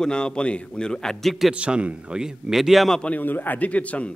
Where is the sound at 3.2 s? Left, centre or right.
Left.